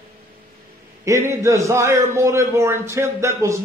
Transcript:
Any desire, motive, or intent that was